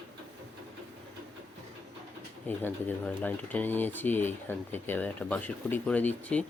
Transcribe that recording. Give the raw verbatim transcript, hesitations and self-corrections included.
এইখান থেকে ঘরের লাইনটা টেনে নিয়েছি। এইখান থেকে একটা বাঁশের খুঁটি করে দিচ্ছি।